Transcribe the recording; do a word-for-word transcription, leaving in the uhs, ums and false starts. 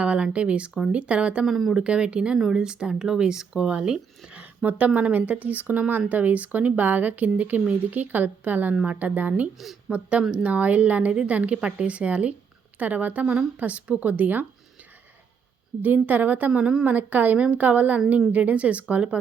కావాలంటే వేసుకోండి. తర్వాత మనం ఉడకబెట్టిన నూడిల్స్ దాంట్లో వేసుకోవాలి. మొత్తం మనం ఎంత తీసుకున్నామో అంత వేసుకొని బాగా కిందికి మీదికి కలపాలన్నమాట. దాన్ని మొత్తం ఆయిల్ అనేది దానికి పట్టేసేయాలి. తర్వాత మనం పసుపు కొద్దిగా, దీని తర్వాత మనం మనకు ఏమేమి కావాలో అన్ని ఇంగ్రీడియంట్స్ వేసుకోవాలి.